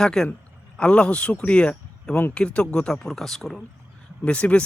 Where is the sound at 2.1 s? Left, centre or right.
Left.